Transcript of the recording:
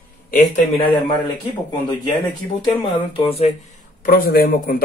Es terminar de armar el equipo. Cuando ya el equipo esté armado, entonces procedemos con